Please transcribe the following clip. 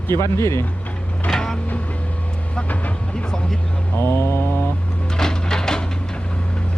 กี่วันพี่นี่ ประมาณ สักอาทิตย์2 อาทิตย์ครับ อ๋อ